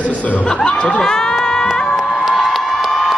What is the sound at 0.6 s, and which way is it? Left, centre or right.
Speech, left.